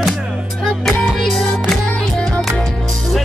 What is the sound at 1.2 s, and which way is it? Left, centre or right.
Music, centre.